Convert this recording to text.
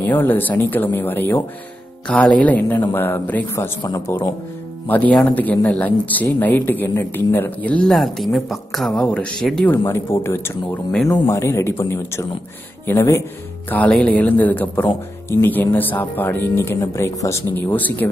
அல்லது சனிக்கிழமை வரையோ காலையில் என்ன நம்ம பிரேக்ஃபாஸ்ட் பண்ண போகிறோம், மதியானத்துக்கு என்ன லஞ்சு, நைட்டுக்கு என்ன டின்னர், எல்லாத்தையுமே பக்காவாக ஒரு ஷெட்யூல் மாதிரி போட்டு வச்சிடணும், ஒரு மெனு மாதிரி ரெடி பண்ணி வச்சிடணும். எனவே காலையில் எழுந்ததுக்கப்புறம் இன்றைக்கி என்ன சாப்பாடு, இன்றைக்கி என்ன பிரேக்ஃபாஸ்ட் நீங்கள் யோசிக்கவே